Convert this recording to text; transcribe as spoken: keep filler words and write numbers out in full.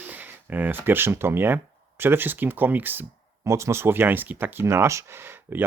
w pierwszym tomie. Przede wszystkim komiks mocno słowiański, taki nasz. Ja